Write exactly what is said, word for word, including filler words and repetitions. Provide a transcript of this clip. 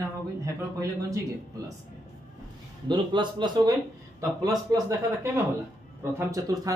हो गई, हेकरो पहले कौन चीज के प्लस के, दोनों प्लस प्लस हो गई। तो प्लस प्लस देखा तो के में होला प्रथम चतुर्थांश।